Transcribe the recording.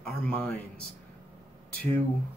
our minds to